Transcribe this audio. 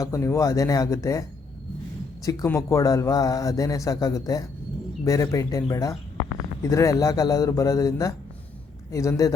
ನೀವು, ಅದೇನೇ ಆಗುತ್ತೆ. ಚಿಕ್ಕ ಮುಖವಾಡ ಅಲ್ವಾ, ಅದೇನೇ ಸಾಕಾಗುತ್ತೆ, ಬೇರೆ ಪೇಂಟ್ ಏನು ಬೇಡ. ಇದರಲ್ಲಿ ಎಲ್ಲ ಕಲರ್ ಬರೋದ್ರಿಂದ ಇದೊಂದೇ.